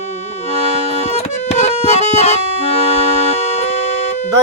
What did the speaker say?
(no speech)